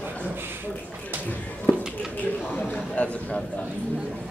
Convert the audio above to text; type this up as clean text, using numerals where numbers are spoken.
That's a proud daddy.